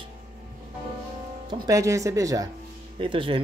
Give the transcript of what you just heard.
Então perde de receber já. Letras vermelhas.